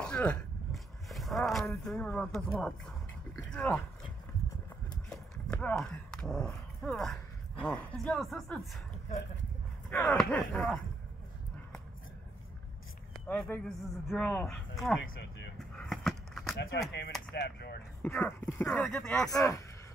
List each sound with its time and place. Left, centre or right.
0.0 s a sound: centre
1.9 s speech: centre
5.1 s a sound: centre
7.6 s speech: centre
9.8 s speech: centre
13.3 s speech: centre
15.0 s speech: left
15.9 s a sound: centre
17.3 s speech: left
18.0 s speech: centre
19.3 s speech: centre